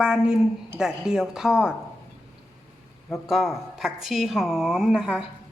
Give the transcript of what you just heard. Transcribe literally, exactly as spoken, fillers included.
ลานิลแดดเดียวทอด แล้วก็ผักชีหอมนะคะ